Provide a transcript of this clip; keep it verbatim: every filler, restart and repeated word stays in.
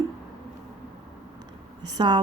Sağ.